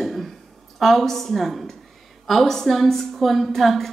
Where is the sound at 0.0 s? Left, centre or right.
Centre.